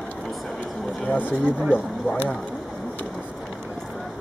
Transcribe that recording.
Et asseyez-vous là, on voit rien.